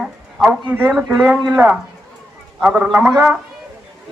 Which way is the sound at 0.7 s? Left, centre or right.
Right.